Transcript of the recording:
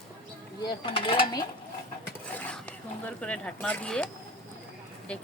দিয়ে এখন আমি সুন্দর করে ঢাকনা দিয়ে।